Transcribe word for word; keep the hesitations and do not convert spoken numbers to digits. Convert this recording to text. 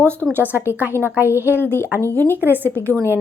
रोज तुमच्यासाठी काही ना काही हेल्दी आणि युनिक रेसिपी घेऊन येणे.